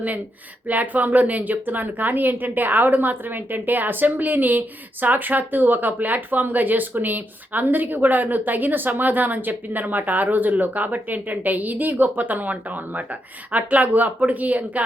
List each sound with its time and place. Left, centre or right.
0.7 s a woman's voice: right